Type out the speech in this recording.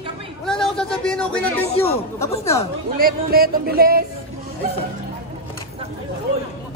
Wala na akong sasabihin, okay na, thank you. Tapos na. Ulit, ulit, ang bilis.